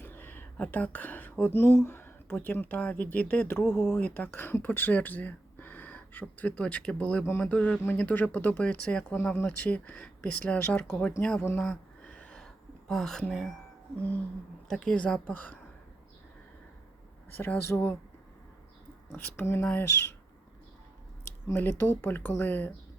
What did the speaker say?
А так одну, потім та відійде, другу, і так по черзі, щоб цвіточки були. Бо мені дуже подобається, як вона вночі після жаркого дня вона пахне. Такий запах. Зразу вспоминаєш Мелітополь, коли.